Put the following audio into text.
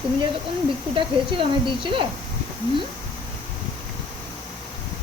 তুমি যতক্ষণ ভিক্ষুটা খেয়েছিলে আমায় দিয়েছিলে? হুম।